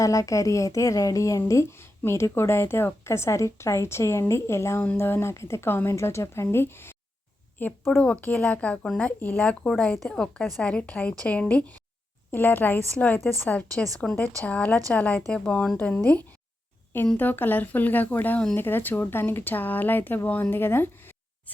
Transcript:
Masala curry అయితే ready అండి. మీరు కూడా అయితే ఒక్కసారి ట్రై చేయండి. ఎలా ఉందో నాకైతే కామెంట్లో చెప్పండి. ఎప్పుడు ఒకేలా కాకుండా ఇలా కూడా అయితే ఒక్కసారి ట్రై చేయండి. ఇలా రైస్లో అయితే సర్వ్ చేసుకుంటే చాలా చాలా అయితే బాగుంటుంది. ఎంతో కలర్ఫుల్గా కూడా ఉంది కదా, చూడటానికి చాలా అయితే బాగుంది కదా.